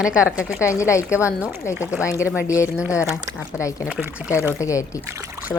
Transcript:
അങ്ങനെ കറക്കൊക്കെ കഴിഞ്ഞ് ലൈക്ക വന്നു. ലൈക്കൊക്കെ ഭയങ്കര മടിയായിരുന്നു കയറാൻ. അപ്പോൾ ലൈക്കനെ പിടിച്ചിട്ട് അതിലോട്ട് കയറ്റി. പക്ഷെ.